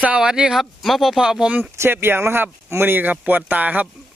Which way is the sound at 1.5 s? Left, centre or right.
Right.